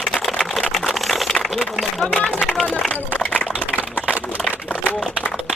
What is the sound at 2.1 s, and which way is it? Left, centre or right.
Speech, centre.